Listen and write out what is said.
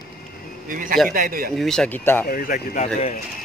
Wiwi Sagita itu ya? Wiwi Sagita. Wiwi Sagita.